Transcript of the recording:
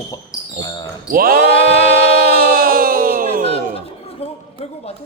와! 결국 맞춰.